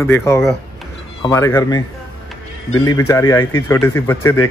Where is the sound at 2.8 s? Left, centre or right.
Centre.